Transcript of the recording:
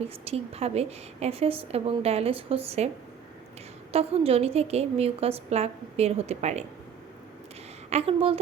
ঠিকভাবে এফএস এবং ডায়ালিস হচ্ছে, তখন যোনি থেকে মিউকাস প্লাগ বের হতে পারে। এখন বলতে